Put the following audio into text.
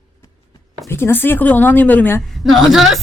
Peki nasıl yakalıyor onu anlayamıyorum ya. Ne olduğunu.